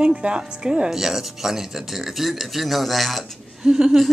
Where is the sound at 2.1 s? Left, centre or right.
Centre.